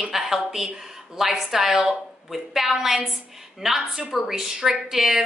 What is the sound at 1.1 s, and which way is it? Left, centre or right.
A woman's voice, centre.